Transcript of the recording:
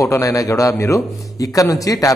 ఫోటోనైనా కూడా మీరు ఇక్కడ నుంచి ట్యాప్.